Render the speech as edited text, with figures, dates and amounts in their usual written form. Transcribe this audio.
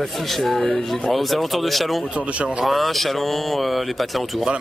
Aux alentours de Chalon. Autour de Chalon. Reims, Chalon, les patelins autour.